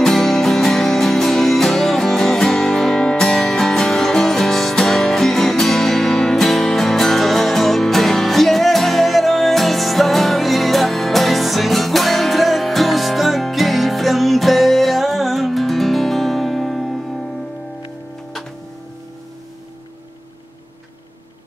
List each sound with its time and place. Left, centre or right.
0.0 s music: centre